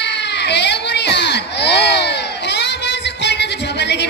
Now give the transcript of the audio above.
এ মৰিয়াত। অ, মই যে কইনাটো ধুৱাব লাগে।